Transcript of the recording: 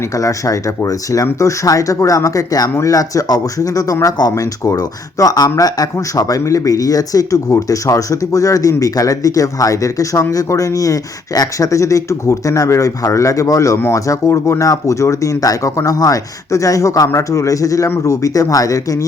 Colour শাড়িটা পরেছিলাম। তো শাড়িটা পরে আমাকে কেমন লাগছে অবশ্যই কিন্তু তোমরা কমেন্ট করো। তো আমরা এখন সবাই মিলে বেরিয়ে যাচ্ছি একটু ঘুরতে। সরস্বতী পূজার দিন বিকালের দিকে ভাইদেরকে সঙ্গে করে নিয়ে একসাথে যদি একটু ঘুরতে না বেরোই ভালো লাগে বলো? মজা করবো না পুজোর দিন, তাই কখনো হয়? তো যাই হোক, আমরা চলে এসেছিলাম রুবিতে ভাইদেরকে নিয়ে।